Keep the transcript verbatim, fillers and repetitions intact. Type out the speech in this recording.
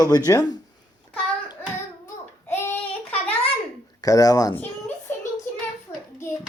Babacığım? Tam, e, bu e, karavan. Karavan. Şimdi seninkine fı-